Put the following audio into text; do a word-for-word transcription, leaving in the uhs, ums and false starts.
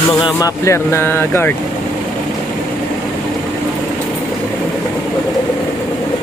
Mga muffler na guard.